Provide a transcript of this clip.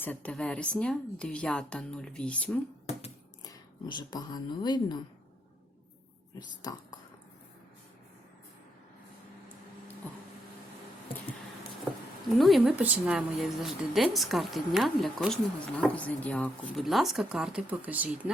Вересня, 9:08. Може, погано видно. Ось так. О. Ну і ми починаємо, як завжди, день з карти дня для кожного знаку зодіаку. Будь ласка, карти, покажіть.